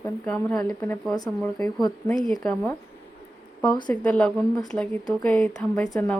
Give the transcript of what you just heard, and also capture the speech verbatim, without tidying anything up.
पण काम राहिले, पण या पावसामुळे काही होत नाही आहे कामं. पाऊस एकदा लागून बसला की तो काही थांबायचं नाव.